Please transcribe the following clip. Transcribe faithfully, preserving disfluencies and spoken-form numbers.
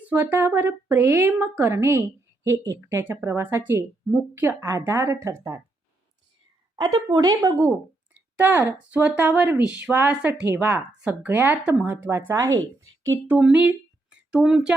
स्वतःवर प्रेम करणे हे एकट्याच्या प्रवासाचे मुख्य आधार ठरतात. आता पुढे बघू तर स्वतःवर विश्वास ठेवा. सगळ्यात महत्त्वाचं आहे की तुम्ही तुमच्या.